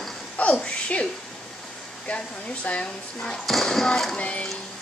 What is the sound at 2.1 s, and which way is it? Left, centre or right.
Speech, left.